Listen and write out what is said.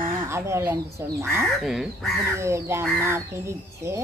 அதுகள் என்று சொன்னால் இப்படி எல்லாமா பிரித்து.